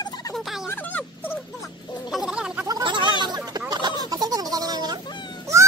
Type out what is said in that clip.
Kaya.